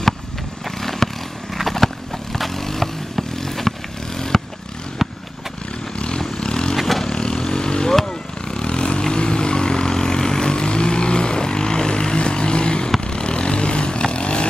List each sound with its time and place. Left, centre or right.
0.7 s vehicle: centre
1.6 s horse: centre
2.3 s vehicle: centre
5.0 s vehicle: centre
6.3 s vehicle: left
6.8 s vehicle: centre
7.1 s vehicle: left
7.9 s vehicle: centre
8.5 s vehicle: left